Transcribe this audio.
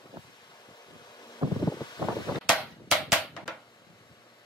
(no speech)